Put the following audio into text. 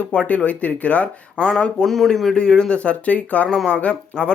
கட்டுப்பாட்டில் வைத்திருக்கிறார். ஆனால் பொன்முடி மீது எழுந்த சர்ச்சை காரணமாக அவர்.